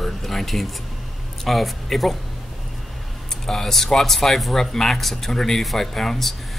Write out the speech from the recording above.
The 19th of April. Squats 5 rep max at 285 pounds.